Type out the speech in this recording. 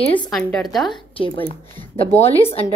Is under the table. The ball is under.